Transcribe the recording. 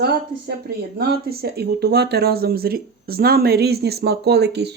Приєднатися і готувати разом з нами різні смаколики.